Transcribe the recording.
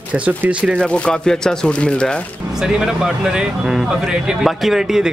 630 की रेंज आपको काफ़ी अच्छा सूट मिल रहा है। सर ये मेरा पार्टनर है और वैरायटी बाकी वैरायटी ये।